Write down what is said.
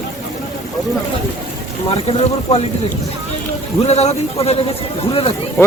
মার্কেটের উপর কোয়ালিটি রেখেছে। ঘুরে দেখা দিই কোথায় রেখেছে, ঘুরে দেখো।